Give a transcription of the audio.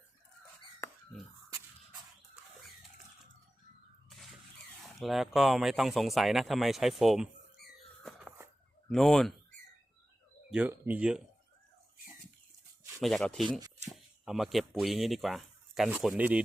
แล้วก็ไม่ต้องสงสัยนะทำไมใช้โฟม โน่น เยอะมีเยอะ ไม่อยากเอาทิ้ง เอามาเก็บปุ๋ยอย่างนี้ดีกว่า กันฝนได้ดี